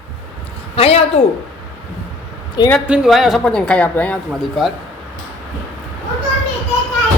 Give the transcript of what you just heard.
અહીંયા તું એ નથી ફીંદું, અહીંયા સફરજન ખાઈ આપણે. અહીંયા તું મારી દીકરા.